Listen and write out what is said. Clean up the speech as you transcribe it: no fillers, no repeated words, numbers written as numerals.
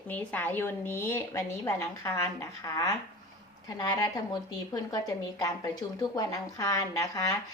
เมษายนนี้วันนี้วันอังคารนะคะ คณะรัฐมนตรีเพิ่นก็จะมีการประชุมทุกวันอังคารนะคะ